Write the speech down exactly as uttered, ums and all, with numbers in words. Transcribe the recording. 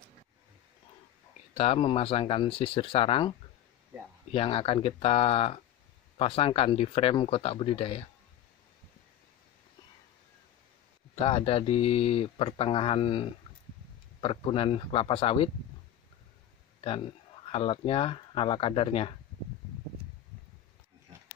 Kita memasangkan sisir sarang yang akan kita pasangkan di frame kotak budidaya. Kita ada di pertengahan perkebunan kelapa sawit dan alatnya ala kadarnya.